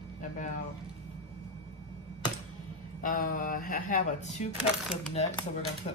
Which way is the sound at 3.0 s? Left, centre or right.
Left.